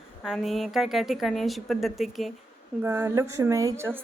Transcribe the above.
आणि काय काय ठिकाणी अशी पद्धत आहे की लक्ष्मी यायची.